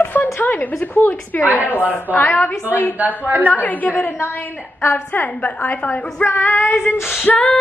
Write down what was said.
A fun time. It was a cool experience. I had a lot of fun. I obviously am not going to give it a 9 out of 10, but I thought it was rise and shine.